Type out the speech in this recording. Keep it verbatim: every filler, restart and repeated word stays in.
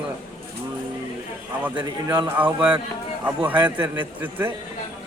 উম, আমাদের ইউনিয়ন আহ্বায়ক আবু হায়াতের নেতৃত্বে।